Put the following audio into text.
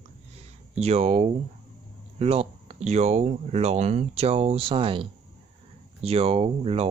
游龙舟赛，游。